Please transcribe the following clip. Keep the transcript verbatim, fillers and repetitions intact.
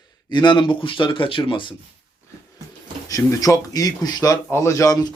İnanın bu kuşları kaçırmasın. Şimdi çok iyi kuşlar alacağınız.